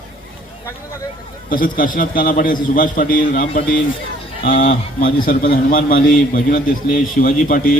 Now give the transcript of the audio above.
तसेच काशीनाथ काना पाटील, सुभाष पाटील, राम पाटील, माजी सरपंच हनुमान माली, भैजनाथ देसले, शिवाजी पाटील.